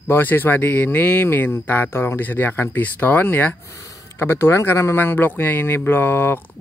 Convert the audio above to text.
Bos Siswadi ini minta tolong disediakan piston ya. Kebetulan karena memang bloknya ini blok